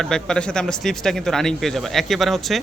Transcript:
Back পার্টের সাথে আমরা স্লিভসটা কিন্তু রানিং পেয়ে যাবো। একেবারে হচ্ছে।